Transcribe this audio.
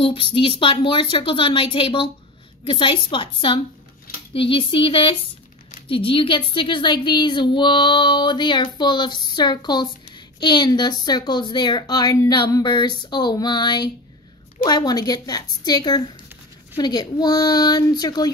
Oops, do you spot more circles on my table? Because I spot some. Did you see this? Did you get stickers like these? Whoa, they are full of circles. In the circles there are numbers. Oh my. Oh, I want to get that sticker. I'm going to get one circle.